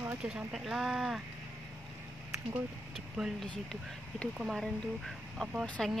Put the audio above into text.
Aja sampai lah. Gue jebol di situ. Itu kemarin tuh apa sengnya.